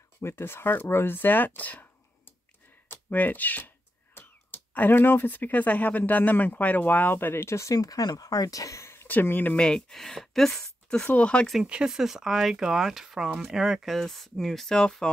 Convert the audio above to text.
With this heart rosette, which I don't know if it's because I haven't done them in quite a while, but it just seemed kind of hard to me to make. This little hugs and kisses I got from Erica's new cell phone.